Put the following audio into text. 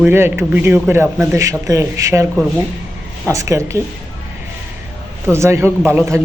ঘুরে একটু ভিডিও করে আপনাদের সাথে শেয়ার করব আজকে আর কি। তো যাই হোক, ভালো থাকবেন।